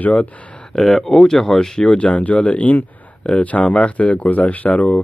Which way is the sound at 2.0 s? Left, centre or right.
Left.